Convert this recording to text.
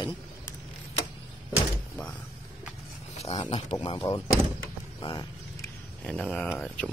បាទស្អាតណាស់ពុកម៉ែបងប្អូនបាទហើយនឹង។